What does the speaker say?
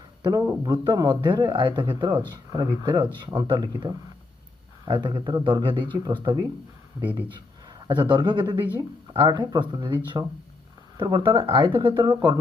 ତେଣୁ ବୃତ୍ତ ମଧ୍ୟରେ ଆୟତକ୍ଷେତ୍ର ଅଛି, ମାନେ ଭିତରେ ଅଛି, ଅନ୍ତର୍ଲିଖିତ ଆୟତକ୍ଷେତ୍ର। ଦୈର୍ଘ୍ୟ ଦେଇଛି, ପ୍ରସ୍ଥ ବି ଦେଇଦେଇଛି। ଆଚ୍ଛା, ଦୈର୍ଘ୍ୟ କେତେ ଦେଇଛି? 8, ପ୍ରସ୍ଥ ଦେଇଦେଇଛି 6। ତେଣୁ ବର୍ତ୍ତମାନ ଆୟତକ୍ଷେତ୍ରର କର୍ଣ୍ଣ।